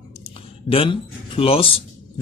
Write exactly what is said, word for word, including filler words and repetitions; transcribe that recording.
Then plus.